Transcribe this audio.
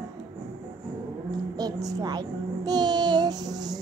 It's like this.